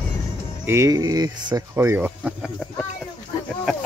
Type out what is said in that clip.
Y se jodió.